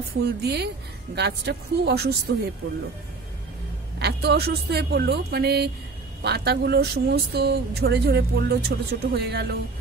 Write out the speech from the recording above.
ফুল দিয়ে গাছটা খুব অসুস্থ হয়ে পড়লো। এত অসুস্থ হয়ে পড়লো, মানে পাতাগুলো সমস্ত ঝরে ঝরে পড়লো, ছোট ছোট হয়ে গেল।